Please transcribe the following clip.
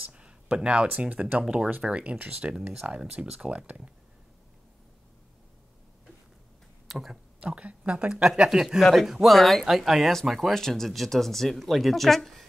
But now it seems that Dumbledore is very interested in these items he was collecting. Okay. Okay, nothing. Nothing. Well, I asked my questions. It just doesn't seem like it just...